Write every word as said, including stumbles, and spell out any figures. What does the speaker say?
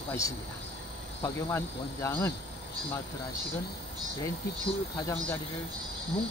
수가 있습니다. 박용환 원장은 스마트 라식은 렌티큘 가장자리를.